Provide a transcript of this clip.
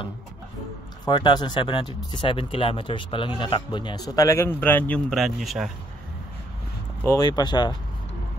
4,757 kilometers pa lang yung natakbo niya. So talagang brand new siya. Okay pa siya.